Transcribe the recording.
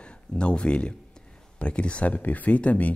na ovelha, para que ele saiba perfeitamente.